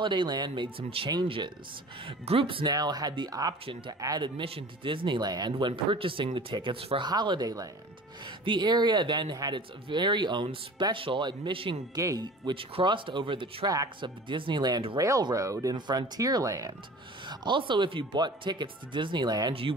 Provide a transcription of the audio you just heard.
Holidayland made some changes. Groups now had the option to add admission to Disneyland when purchasing the tickets for Holidayland. The area then had its very own special admission gate, which crossed over the tracks of the Disneyland Railroad in Frontierland. Also, if you bought tickets to Disneyland, you